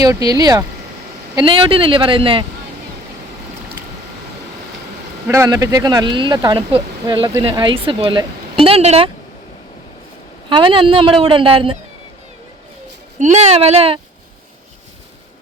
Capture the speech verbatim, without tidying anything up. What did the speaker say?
O T അല്ലയോ? N I O T എന്നല്ലേ പറയുന്നേ? ഇവിടെ വന്നപ്പോഴത്തേക്ക് നല്ല തണുപ്പ്, വെള്ളത്തിന് ഐസ് പോലെ. എന്താ അവൻ അന്ന് നമ്മുടെ കൂടെ ഉണ്ടായിരുന്നു. ഇന്ന് വല.